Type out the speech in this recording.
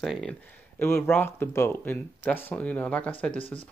Saying. It would rock the boat, and that's, you know, like I said, this is